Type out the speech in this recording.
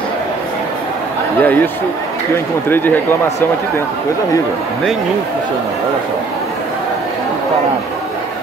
E é isso que eu encontrei de reclamação aqui dentro. Coisa horrível. Nenhum funcionando, olha só. Tudo parado.